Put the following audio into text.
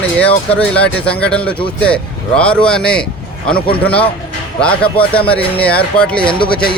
ఏ ఒక్కరూ ఇలాంటి సంఘటనలు చూస్తే రారు అని అనుకుంటున్నాం. రాకపోతే మరి ఇన్ని ఏర్పాట్లు ఎందుకు?